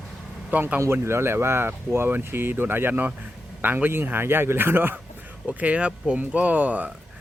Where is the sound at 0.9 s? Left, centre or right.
Right.